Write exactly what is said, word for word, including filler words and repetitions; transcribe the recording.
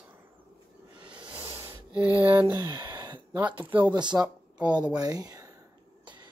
And not to fill this up all the way.